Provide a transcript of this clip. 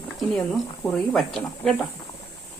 ഇനിയൊന്ന് കുറുകി വറ്റണം കേട്ടോ.